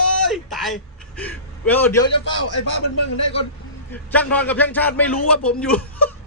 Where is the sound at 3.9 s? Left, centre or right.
Centre.